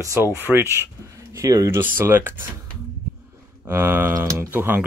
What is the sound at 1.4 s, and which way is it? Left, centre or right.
Speech, right.